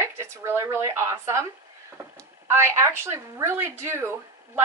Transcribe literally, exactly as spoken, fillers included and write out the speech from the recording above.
It's really, really awesome. I actually really do like